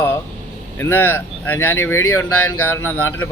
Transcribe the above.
ഇന്ന് ഞാൻ ഈ വീഡിയോ ഉണ്ടാകാൻ കാരണം നാട്ടിൽ.